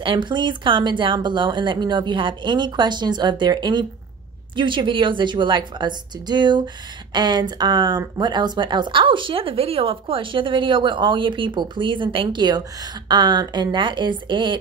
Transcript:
And please comment down below and let me know if you have any questions or if there are any future videos that you would like for us to do. And what else? Oh, share the video, of course. Share the video with all your people, please and thank you. And that is it.